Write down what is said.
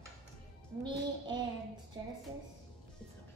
Me and Genesis.